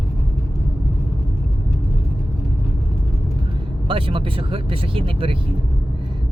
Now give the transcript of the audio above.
Бачимо пішохідний перехід.